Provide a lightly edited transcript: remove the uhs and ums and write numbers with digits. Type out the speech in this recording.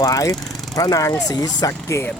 วายพระนางศรีสะเกษ